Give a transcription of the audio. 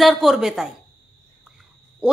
করবে তাই।